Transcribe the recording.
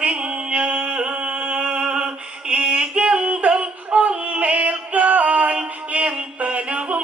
ഈ ഗന്ധം ഒന്നേൽക്കാൻ എൻ തനുവും.